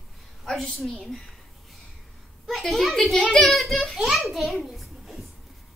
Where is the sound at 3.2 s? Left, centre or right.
Centre.